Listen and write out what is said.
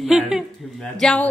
जाओ।